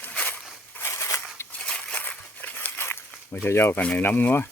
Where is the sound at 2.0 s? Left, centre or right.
Left.